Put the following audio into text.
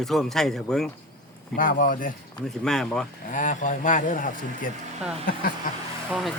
ท่วมไทยเถอะเบิ่ง มาบ่เด้อ มันสิมาบ่ คอยมาเด้อนะครับ07 ค่ะ ขอให้